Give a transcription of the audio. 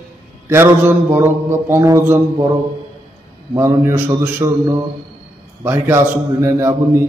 13 jon borok ba 15 jon borok manoniyo sodosyo no bahai khe achuk rinani aboni.